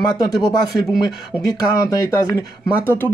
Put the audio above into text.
Matant, epa w pa fil pou mwen, ou gen 40 an Etazini. Matant ou.